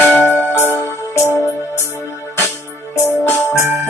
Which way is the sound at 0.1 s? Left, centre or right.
Left.